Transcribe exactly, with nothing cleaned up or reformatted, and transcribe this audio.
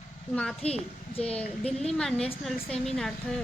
માંથી જે દિલ્હીમાં નેશનલ સેમિનાર થયો.